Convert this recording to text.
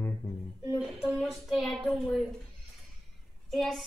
Ну, потому что я думаю, для